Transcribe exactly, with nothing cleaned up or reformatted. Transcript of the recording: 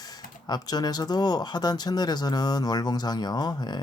앞전에서도 하단 채널에서는 월봉상이요. 예.